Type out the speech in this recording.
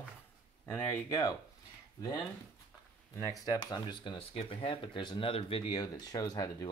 And there you go. Then, next steps, I'm just going to skip ahead, but there's another video that shows how to do